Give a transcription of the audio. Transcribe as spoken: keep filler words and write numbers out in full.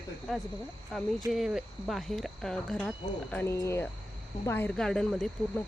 आज बघा, आम्ही जे बाहेर घरात आणि बाहेर गार्डनमध्ये पूर्ण.